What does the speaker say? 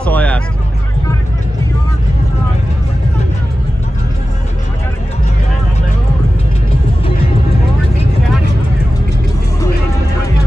That's all I ask.